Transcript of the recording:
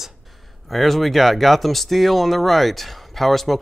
All right, here's what we got. Gotham Steel on the right, Power Smoke